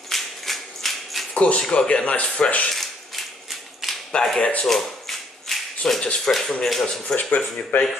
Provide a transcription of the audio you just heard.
Of course, you've got to get a nice fresh baguette or something just fresh from some fresh bread from your bakery.